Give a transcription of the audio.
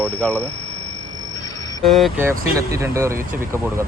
കൊടുക്കാനുള്ളത്. KFCയിൽ എത്തിയിട്ടുണ്ട്. Reach pickup കൊടുക്കാം.